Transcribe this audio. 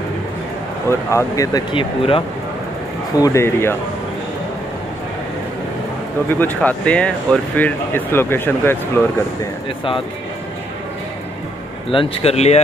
और आगे तक ये पूरा फूड एरिया। तो अभी कुछ खाते हैं और फिर इस लोकेशन को एक्सप्लोर करते हैं। मेरे साथ लंच कर लिया।